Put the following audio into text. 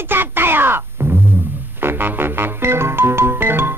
ちゃったよ。